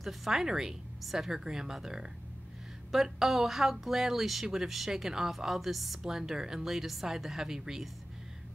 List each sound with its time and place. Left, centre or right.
0.0 s speech: centre